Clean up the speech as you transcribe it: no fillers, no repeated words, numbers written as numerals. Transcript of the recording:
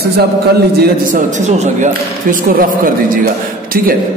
से आप कर लीजिएगा, जैसा अच्छे से हो सकेगा, फिर उसको रफ कर दीजिएगा, ठीक है।